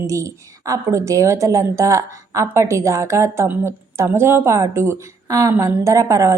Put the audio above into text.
అప్పుడు దేవతలంతా అప్పటిదాకా తమతో పాటు ఆ మందర పర్వత.